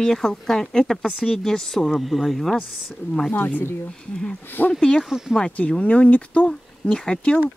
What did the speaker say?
Приехал, это последняя ссора была Льва с матерью. Он приехал к матери, у него никто не хотел.